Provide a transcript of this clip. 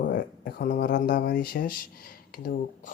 এখন আমার রান্না বাড়ি শেষ, কিন্তু।